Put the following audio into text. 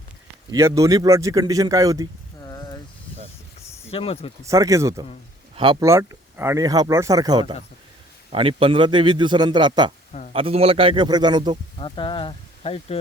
या दोन्ही प्लॉटची कंडिशन काय होती? सेमच होती. सारखेच होतं. हा प्लॉट आणि हा प्लॉट सारखा होता. आणि 15 ते 20 दिवसानंतर आता तुम्हाला काय काय फरक जाणवतो? आता हाईट.